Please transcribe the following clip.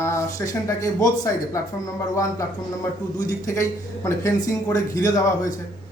স্টেশনটাকে both সাইডে platform number 1, platform number 2 দুই দিক থেকেই মানে ফেন্সিং করে ঘিরে দেওয়া হয়েছে।